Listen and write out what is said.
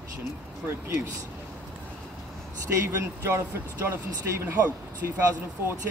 For abuse. Jonathan Stephen Hope, 2014.